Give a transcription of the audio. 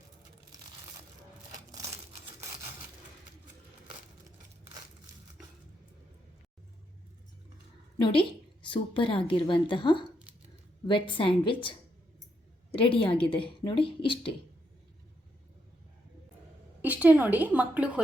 ನೋಡಿ, ಸೂಪರ್ ಆಗಿರುವಂತಹ veg sandwich ರೆಡಿಯಾಗಿದೆ. ನೋಡಿ, ಇಷ್ಟೇ ಇಷ್ಟೇ ನೋಡಿ ಮಕ್ಕಳು.